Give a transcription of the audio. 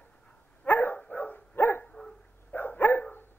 (no speech)